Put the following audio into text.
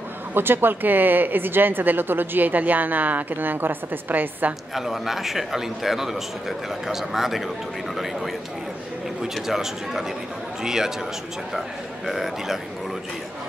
O c'è qualche esigenza dell'otologia italiana che non è ancora stata espressa? Allora, nasce all'interno della società della casa madre, che è l'otorinolaringoiatria, in cui c'è già la società di rinologia, c'è la società di laringologia.